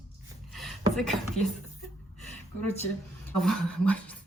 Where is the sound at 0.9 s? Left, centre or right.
Centre.